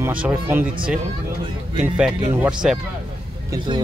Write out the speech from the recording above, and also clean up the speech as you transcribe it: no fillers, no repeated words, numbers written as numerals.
আমার সবাই ফোন দিচ্ছে, in fact in WhatsApp, কিন্তু।